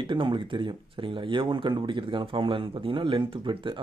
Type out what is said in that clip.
நம்மளுக்கு தெரியும், சரிங்களா? A1 கண்டுபிடிக்கிறதுக்கான ஃபார்முலா என்னன்னு பார்த்தீங்கன்னா லென்த்து பிரெட்த்து.